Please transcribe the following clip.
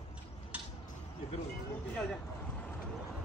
ایدھر۔ چل جا۔